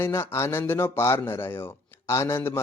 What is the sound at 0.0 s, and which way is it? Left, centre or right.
A man's voice, left.